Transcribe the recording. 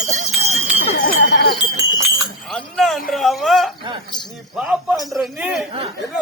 அண்ணான்ற அவன், நீ பாப்பான்ற நீ. என்ன?